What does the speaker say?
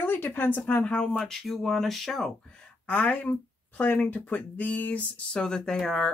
Really depends upon how much you want to show. I'm planning to put these so that they are